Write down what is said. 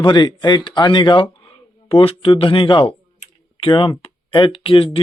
Bhare at Anegaon, post Dhanegaon, camp at KD.